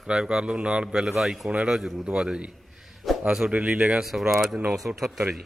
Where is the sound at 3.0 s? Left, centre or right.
Centre.